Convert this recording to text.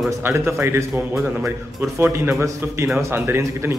Hours, அடுத்த 5 days போகும்போது அந்த மாதிரி ஒரு 14 ஹவர்ஸ் 15 ஹவர்ஸ் அந்த ரேஞ்ச் கிட்ட நீங்கள்.